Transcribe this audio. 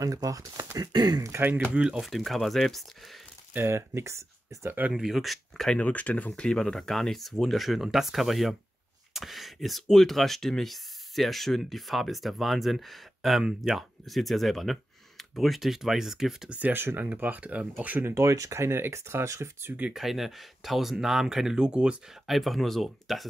Angebracht. Kein Gewühl auf dem Cover selbst. Nix ist da irgendwie, keine Rückstände von Klebern oder gar nichts. Wunderschön. Und das Cover hier ist ultra stimmig, sehr schön. Die Farbe ist der Wahnsinn. Ja, ihr seht es ja selber, ne? Berüchtigt, weißes Gift, sehr schön angebracht. Auch schön in Deutsch, keine extra Schriftzüge, keine tausend Namen, keine Logos. Einfach nur so. Das